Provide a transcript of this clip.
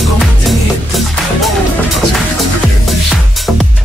Go till you hit the spot. I take you to the candy shop.